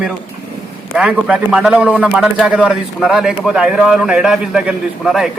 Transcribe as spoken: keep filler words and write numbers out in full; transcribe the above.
మీరు బ్యాంకు ప్రతి మండలంలో ఉన్న మండల శాఖ ద్వారా తీసుకున్నారా, లేకపోతే హైదరాబాద్లో ఉన్న హెడ్ ఆఫీస్ దగ్గర తీసుకున్నారా? ఎక్కడ?